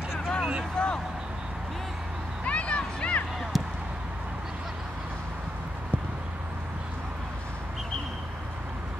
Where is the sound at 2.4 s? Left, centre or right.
Left.